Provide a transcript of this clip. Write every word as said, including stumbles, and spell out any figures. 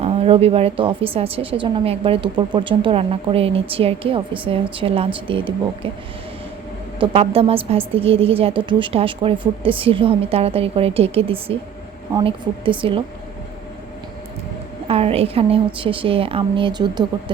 রবিবারে তো অফিস আছে, সেজন্য আমি একবারে দুপুর পর্যন্ত রান্না করে নিচ্ছি আর কি। অফিসে হচ্ছে লাঞ্চ দিয়ে দিব ওকে। তো পাবদা মাছ ভাজতে গিয়ে দেখি যে এত ঠুস ঠাস করে ফুটতেছিল, আমি তাড়াতাড়ি করে ঢেকে দিছি, অনেক ফুটতেছিল। আর এখানে হচ্ছে সে আম নিয়ে যুদ্ধ করতে।